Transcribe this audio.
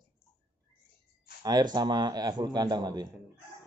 Air sama full kandang nanti.